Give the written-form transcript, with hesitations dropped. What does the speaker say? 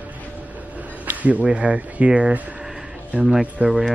See what we have here in like the